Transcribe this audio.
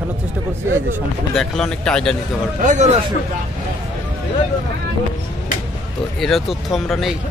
দেখানোর চেষ্টা করছি, এই যে সম্পূর্ণ দেখালে অনেকটা আইডিয়া নিতে পারবো। তো এরা তথ্য আমরা নেই।